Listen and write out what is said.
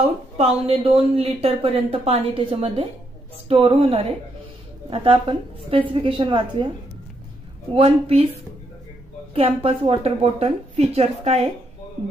1.75 litre पर्यंत पाणी त्याच्यामध्ये स्टोअर होणार आहे. आता आपण specification वाचूया. One piece campus water bottle. Features काय आहे?